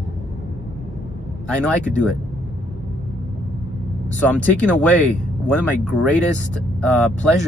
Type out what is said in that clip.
I know I could do it. So I'm taking away one of my greatest pleasures.